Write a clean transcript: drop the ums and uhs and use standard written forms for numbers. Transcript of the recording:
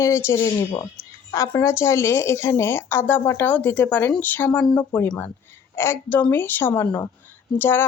নেড়ে চেড়ে নিব। আপনারা চাইলে এখানে আদা বাটাও দিতে পারেন, সামান্য পরিমাণ, একদমই সামান্য। যারা